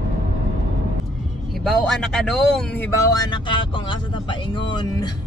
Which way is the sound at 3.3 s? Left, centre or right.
Centre.